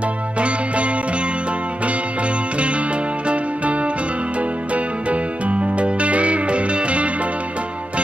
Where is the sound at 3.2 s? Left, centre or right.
Right.